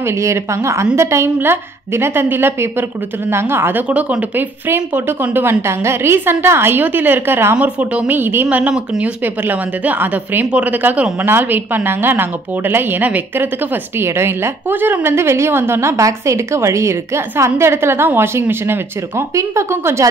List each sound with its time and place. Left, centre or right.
0.0 s a woman's voice: right
3.9 s speech: right
4.6 s a woman's voice: right
7.5 s speech: centre
9.2 s speech: right
10.4 s speech: centre
10.7 s a woman's voice: right
13.9 s a woman's voice: right